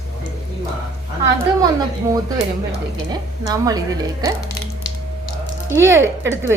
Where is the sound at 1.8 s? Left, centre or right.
Centre.